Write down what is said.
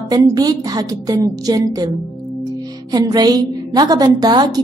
Pynbieit ha ki ktien Jentil. Hynrei na ka bynta ki